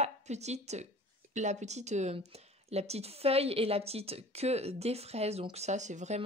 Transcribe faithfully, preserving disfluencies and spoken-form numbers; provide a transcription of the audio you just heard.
Petite, la petite, euh, la petite feuille et la petite queue des fraises. Donc ça, c'est vraiment